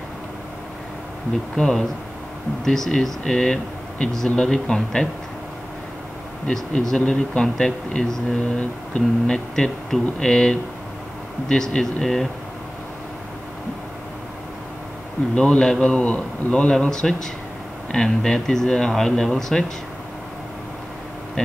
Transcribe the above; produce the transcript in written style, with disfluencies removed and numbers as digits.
Because this is a auxiliary contact. This auxiliary contact is connected to a, this is a low level switch, and that is a high level switch.